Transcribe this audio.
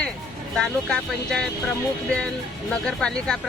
તાલુકા પંચાયત પ્રમુખ બેન, નગરપાલિકા.